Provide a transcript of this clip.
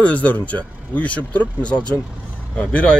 Өздөрүнчө уюшуп туруп, мисалы үчүн, бир ай.